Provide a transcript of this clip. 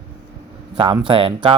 3 9